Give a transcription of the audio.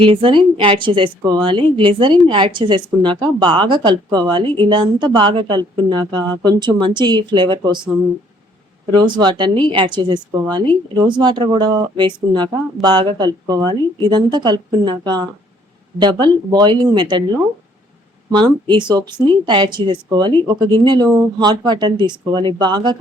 Glycerin add చేసేసుకోవాలి. Glycerin add చేసేసుకున్నాక బాగా కలుపుకోవాలి. ఇలా అంతా బాగా కలుపుకున్నాక కొంచెం మంచి ఫ్లేవర్ కోసం రోజ్ వాటర్ని యాడ్ చేసేసుకోవాలి. రోజ్ వాటర్ కూడా వేసుకున్నాక బాగా కలుపుకోవాలి. ఇదంతా కలుపుకున్నాక డబల్ బాయిలింగ్ మెథడ్లో మనం ఈ సోప్స్ని తయారు చేసేసుకోవాలి. ఒక గిన్నెలో హాట్ వాటర్ని తీసుకోవాలి. బాగా.